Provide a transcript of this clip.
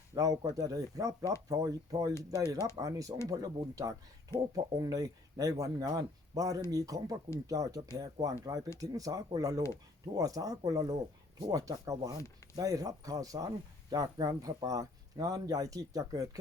เราก็จะได้รับพลอยได้รับอานิสงส์ผลบุญจากทุกพระองค์ในวันงาน บารมีของพระคุณเจ้าจะแผ่กว้างไกลไปถึงสากลโลก ทั่วสากลโลก ทั่วจักรวาล ได้รับข่าวสารจากงานผ้าป่า งานใหญ่ที่จะเกิดขึ้น